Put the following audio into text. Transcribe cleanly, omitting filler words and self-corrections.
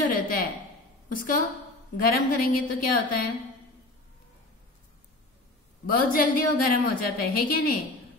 रहता है उसको गर्म करेंगे तो क्या होता है, बहुत जल्दी वो गर्म हो जाता है, है क्या नहीं?